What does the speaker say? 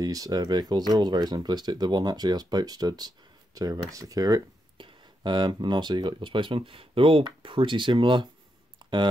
These vehicles, they're all very simplistic. The one actually has boat studs to secure it. And also you've got your spaceman. They're all pretty similar.